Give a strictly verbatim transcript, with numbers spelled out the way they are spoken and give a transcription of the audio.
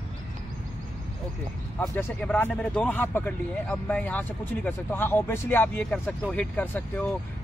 Okay, अब जैसे इमरान ने मेरे दोनों हाथ पकड़ लिए हैं, अब मैं यहाँ से कुछ नहीं कर सकता हूँ। हाँ, ऑब्वियसली आप ये कर सकते हो, हिट कर सकते हो।